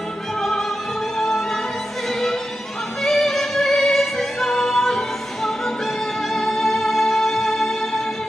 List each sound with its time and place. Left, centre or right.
0.4 s music: centre